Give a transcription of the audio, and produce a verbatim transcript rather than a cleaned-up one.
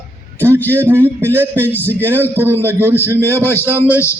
Türkiye Büyük Millet Meclisi Genel Kurulu'nda görüşülmeye başlanmış.